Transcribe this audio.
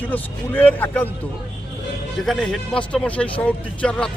ছিল স্কুলের একান্ত, যেখানে হেডমাস্টার মশাই সহ টিচাররা।